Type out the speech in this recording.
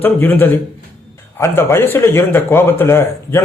இருந்தது. அந்த வயசுல இருந்த கோபத்துல.